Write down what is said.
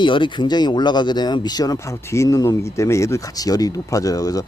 열이 굉장히 올라가게 되면 미션은 바로 뒤에 있는 놈이기 때문에 얘도 같이 열이 높아져요. 그래서.